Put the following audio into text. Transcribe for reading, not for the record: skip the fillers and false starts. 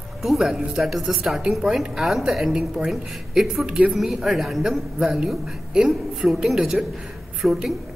Two values, that is the starting point and the ending point, it would give me a random value in floating